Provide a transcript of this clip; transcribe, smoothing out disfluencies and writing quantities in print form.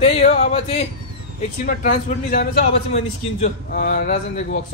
त्यही हो, अब चाहिँ एकछिनमा ट्रान्सपोर्ट नि जानु छ। अब चाहिँ म निस्किन्छु राजेन्द्रको।